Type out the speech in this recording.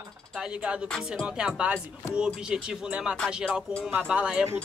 Tá ligado que cê não tem a base. O objetivo não é matar geral com uma bala, é mudar.